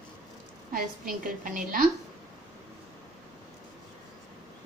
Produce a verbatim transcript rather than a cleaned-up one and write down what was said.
அதை ஸ்ப்ரிங்கிள் பண்ணிடலாம்.